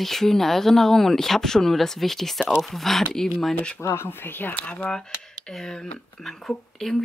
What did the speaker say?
Schöne Erinnerung und ich habe schon nur das Wichtigste aufbewahrt, eben meine Sprachenfächer, aber man guckt irgendwie.